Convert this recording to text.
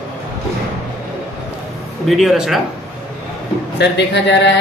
BDO Rasra. Sir, देखा जा रहा है।